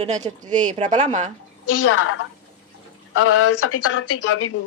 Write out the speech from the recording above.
Cuti berapa lama? Iya, sekitar 3 minggu.